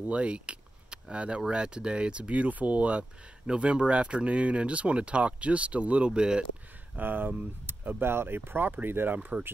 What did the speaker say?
Lake that we're at today. It's a beautiful November afternoon, and just want to talk just a little bit about a property that I'm purchasing.